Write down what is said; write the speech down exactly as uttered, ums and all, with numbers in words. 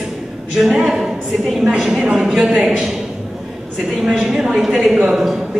Genève, c'était imaginé dans les biotech, c'était imaginé dans les télécoms.